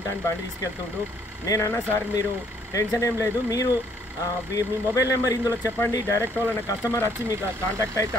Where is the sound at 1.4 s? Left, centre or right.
Left.